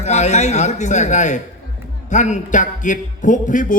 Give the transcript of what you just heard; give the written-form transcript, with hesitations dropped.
ไก่ แทรกได้ ท่านจักรกิจพุกพิบู